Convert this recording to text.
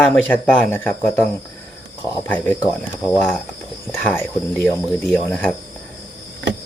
างไม่ชัดบ้างนะครับ ก็ต้อง ขออภัยไว้ก่อนนะครับ เพราะว่าผมถ่ายคนเดียวมือเดียวนะครับ